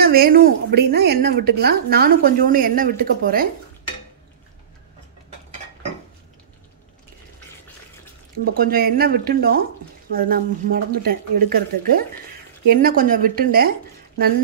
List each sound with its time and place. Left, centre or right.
0.0 s a woman's voice: right
8.5 s a woman's voice: right